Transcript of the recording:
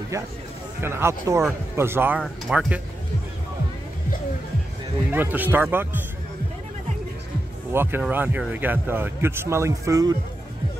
We got an outdoor bazaar market. We went to Starbucks. Walking around here, they got good smelling food.